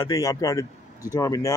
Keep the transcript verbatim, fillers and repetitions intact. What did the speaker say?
I think I'm trying to determine now.